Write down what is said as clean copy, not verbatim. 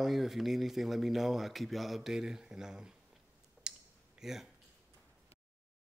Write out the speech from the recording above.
You. If you need anything, let me know. I'll keep y'all updated. And yeah.